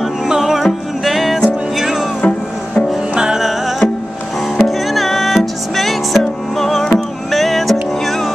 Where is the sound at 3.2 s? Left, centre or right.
Centre.